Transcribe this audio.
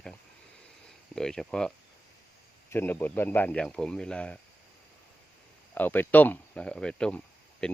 ครับ โดยเฉพาะ ชนบทบ้านๆอย่างผมเวลา เอาไปต้มนะครับเอาไปต้มเป็น